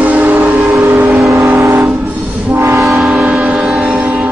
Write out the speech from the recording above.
(no speech)